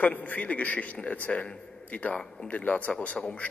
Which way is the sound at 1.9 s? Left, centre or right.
Left.